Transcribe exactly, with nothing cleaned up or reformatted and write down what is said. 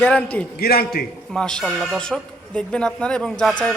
Guarantee. Guarantee. মাশাআল্লাহ, দর্শক দেখবেন আপনারা এবং যাচাই।